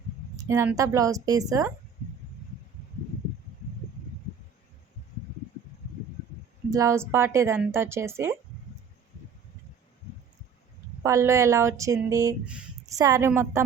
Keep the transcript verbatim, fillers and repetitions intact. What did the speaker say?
ఇదంతా blouse piece, blouse part ఇదంతా వచ్చేసి. పళ్ళు ఎలా వచ్చింది, శారీ మొత్తం.